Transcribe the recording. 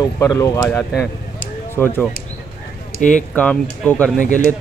ऊपर लोग आ जाते हैं। सोचो एक काम को करने के लिए।